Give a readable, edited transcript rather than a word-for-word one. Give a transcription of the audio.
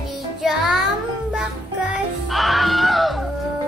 Dijambak guys.